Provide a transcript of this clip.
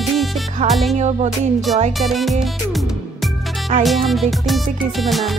इसे खा लेंगे और बहुत ही इंजॉय करेंगे। आइए हम देखते हैं इसे कैसे बनाना।